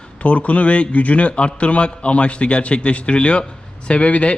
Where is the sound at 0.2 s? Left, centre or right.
Left.